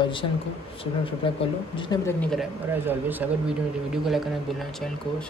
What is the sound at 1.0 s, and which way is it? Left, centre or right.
Speech, centre.